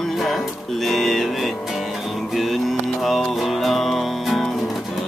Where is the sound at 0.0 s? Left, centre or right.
Centre.